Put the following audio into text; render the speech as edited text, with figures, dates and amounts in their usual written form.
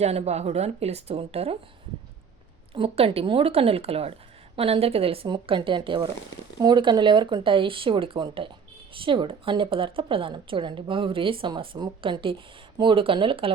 ఆజానుబాహుడు అని పిలుస్తూ ఉంటారు. ముక్కంటి మూడు కన్నులు కలవాడు. మనందరికీ తెలుసు ముక్కంటి అంటే ఎవరు. మూడు కన్నులు ఎవరికి ఉంటాయి? శివుడికి ఉంటాయి. శివుడు అన్య పదార్థ ప్రధానం. చూడండి, బహువ్రీహి సమాసం. ముక్కంటి మూడు కన్నులు కల.